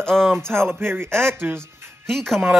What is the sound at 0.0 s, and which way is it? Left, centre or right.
Music, centre.